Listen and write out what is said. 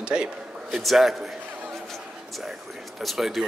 Tape. Exactly. Exactly. That's what I do.